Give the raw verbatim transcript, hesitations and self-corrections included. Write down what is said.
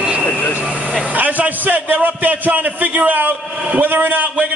As I said, they're up there trying to figure out whether or not we're going